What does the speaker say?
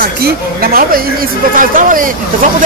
Aqui, na maior, isso faz eu só poder.